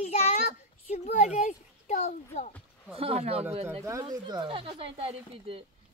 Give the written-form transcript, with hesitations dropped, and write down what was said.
قشنگ تعریفی ده.